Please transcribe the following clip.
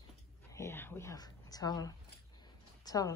Yeah, we have tall, tall.